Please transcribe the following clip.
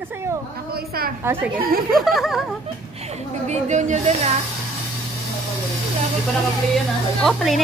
Sa'yo. Ako isa. Ah, sige. Video nyo din ah. Hindi pa naka-play yan ah. Oh, play na.